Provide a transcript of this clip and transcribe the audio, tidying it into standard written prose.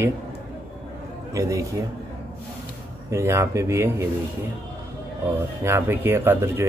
ये देखिए, फिर यहाँ पे भी है, ये देखिए। और यहाँ पे के कदर जो।